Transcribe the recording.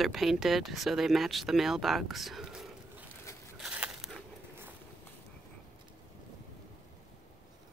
They're painted so they match the mailbox.